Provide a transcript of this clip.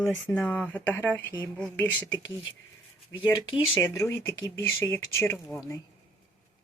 На фотографії був більше такий яркіший, а другий такий більше як червоний.